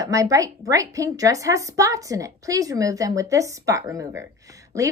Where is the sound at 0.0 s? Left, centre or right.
Centre.